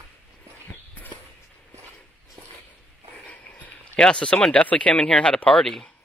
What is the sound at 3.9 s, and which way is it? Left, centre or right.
Speech, centre.